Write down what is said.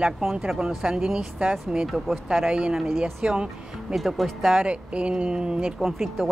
La contra con los sandinistas, me tocó estar ahí en la mediación, me tocó estar en el conflicto.